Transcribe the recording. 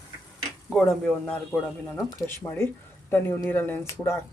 ಗೋಡಂಬಿ ಒಂದು 4 ಗೋಡಂಬಿ ನಾನು ಕ್ರಷ್ ಮಾಡಿ, ನೀವು ನೀರಲ್ಲಿ ನೆನೆಸಿ ಕೂಡ.